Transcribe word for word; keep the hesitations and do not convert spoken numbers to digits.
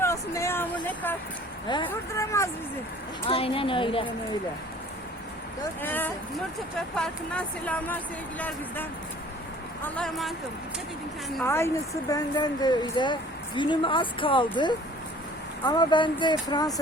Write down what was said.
Olsun ne yağmur ne kar. He? Durduramaz bizi. Aynen öyle. Aynen öyle. Ee, Nurtepe Parkı'ndan selamlar, sevgiler bizden. Allah'a emanet olun. Dikkat edin kendinize. Aynısı benden de öyle. Günüm az kaldı. Ama ben de Fransa.